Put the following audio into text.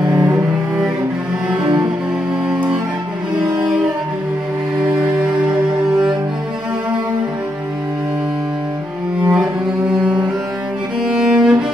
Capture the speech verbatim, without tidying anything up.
(no speech)